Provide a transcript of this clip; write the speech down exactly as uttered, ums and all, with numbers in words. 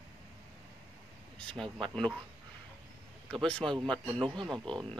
ស្មៅប្រមាត់មនុស្សក៏ពិតស្មៅប្រមាត់មនុស្សបងប្អូន។